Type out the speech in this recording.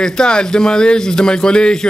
Está el tema de él, el tema del colegio.